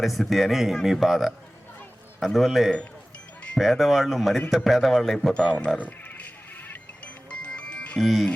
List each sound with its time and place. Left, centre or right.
0.0 s speech: centre
5.5 s speech: left
6.7 s music: centre
7.9 s speech: centre